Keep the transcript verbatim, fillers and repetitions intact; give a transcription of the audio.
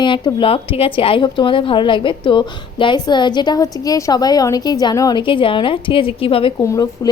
একটা ব্লগ, ঠিক আছে? I hope তোমাদের ভালো লাগবে। তো গাইস, যেটা হচ্ছে গিয়ে সবাই অনেকেই জানো, অনেকেই জানো না, ঠিক আছে, কীভাবে কুমড়ো ফুলের।